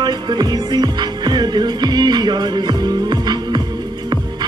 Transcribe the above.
इतनी सी है दिल की आरज़ू।